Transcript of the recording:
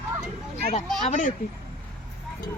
അതാ അവിടെ എത്തി.